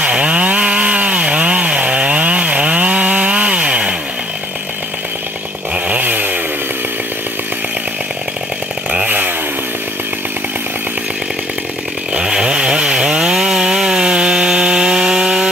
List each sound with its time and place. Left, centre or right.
0.0 s chainsaw: right
5.9 s chainsaw: right
12.2 s chainsaw: centre